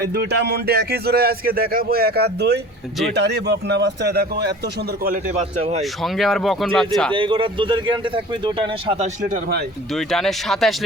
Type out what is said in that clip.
এই দুইটা মুন্ডি একই জোড়ায় আজকে দেখাবো, 1 আর 2। দুইটারই বকনা বাচ্চা, দেখো এত সুন্দর কোয়ালিটি বাচ্চা ভাই। সঙ্গে আবার বকন বাচ্চা। এই গোটার দুধের গ্যারান্টি থাকবে দুইটা নিয়ে 27 লিটার ভাই। দুই টানে 27।